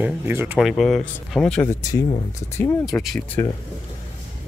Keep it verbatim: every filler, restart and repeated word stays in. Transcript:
Okay, these are twenty bucks. How much are the T ones? The T ones are cheap too.